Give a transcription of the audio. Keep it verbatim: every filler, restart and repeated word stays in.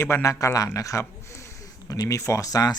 บ้านนากาลาดนะครับ วันนี้มี Forza.